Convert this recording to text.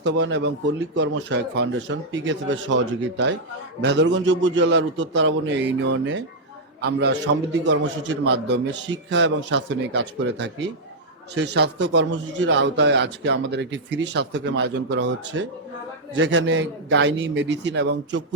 বাস্তবায়ন এবং পল্লী কর্ম সহায়ক ফাউন্ডেশন পিকেএসএফ এর সহযোগিতায় ভেদরগঞ্জ উপজেলার উত্তর তারাবুনিয়া ইউনিয়নে আমরা সমৃদ্ধি কর্মসূচির মাধ্যমে শিক্ষা এবং স্বাস্থ্য নিয়ে কাজ করে থাকি। সেই স্বাস্থ্য কর্মসূচির আওতায় আজকে আমাদের একটি ফ্রি স্বাস্থ্য ক্যাম্প আয়োজন করা হচ্ছে, যেখানে গাইনি, মেডিসিন এবং চক্ষু।